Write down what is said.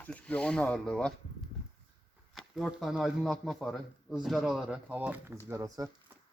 300 kilo 10 ağırlığı var. 4 tane aydınlatma farı, ızgaraları, hava ızgarası.